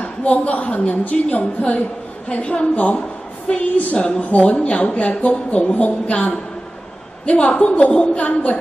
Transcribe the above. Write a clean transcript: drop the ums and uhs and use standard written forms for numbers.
旺角行人專用區係香港非常罕有嘅公共空間。你話公共空間喂？